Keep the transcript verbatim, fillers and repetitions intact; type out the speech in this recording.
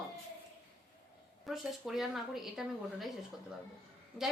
পুরো শেষ করি আর না করি, এটা আমি গোটাটাই শেষ করতে পারবো। যাই।